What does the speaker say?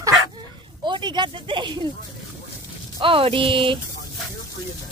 Odie got the thing. Odie.